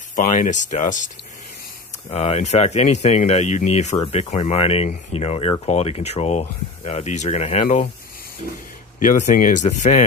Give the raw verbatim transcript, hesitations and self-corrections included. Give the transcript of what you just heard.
Finest dust. Uh, in fact, anything that you'd need for a Bitcoin mining, you know, air quality control, uh, these are gonna handle. The other thing is the fan.